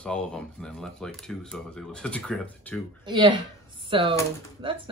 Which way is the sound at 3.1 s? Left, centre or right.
Centre.